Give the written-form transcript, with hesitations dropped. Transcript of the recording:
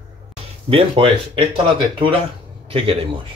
Bien, pues esta es la textura que queremos.